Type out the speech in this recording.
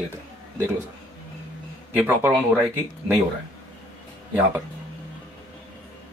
लेते हैं। देख लो सर, ये प्रॉपर ऑन हो रहा है कि नहीं हो रहा है यहाँ पर।